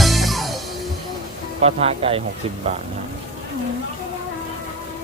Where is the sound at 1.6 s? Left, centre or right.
Right.